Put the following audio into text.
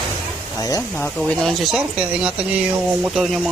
Ayan, nakakauwi na lang si sir. Kaya ingatan niyo yung motor niyo mga.